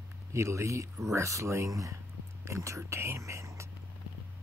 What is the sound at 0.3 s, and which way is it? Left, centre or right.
Speech, right.